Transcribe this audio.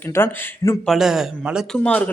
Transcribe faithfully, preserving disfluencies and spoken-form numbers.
இருக்கின்றான். இன்னும் பல மலக்குமார்கள்.